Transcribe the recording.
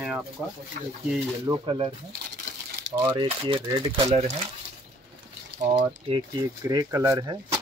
है आपका, एक ये येलो कलर है और एक ये रेड कलर है और एक ये ग्रे कलर है।